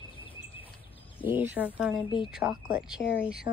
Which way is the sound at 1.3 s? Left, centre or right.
Centre.